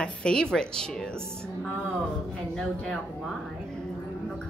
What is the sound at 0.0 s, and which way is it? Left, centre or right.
A woman's voice, centre.